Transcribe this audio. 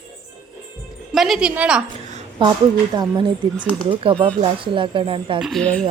ಬನ್ನಿ ತಿನ್ನೋಣ. ಪಾಪುಗೆ ಊಟ ಅಮ್ಮನೇ ತಿನ್ನಿಸಿದ್ರು. ಕಬಾಬ್ ಲಾಸ್ಟಲ್ಲಿ ಹಾಕೋಣ ಅಂತ ಹಾಕ್ತಿರೋ.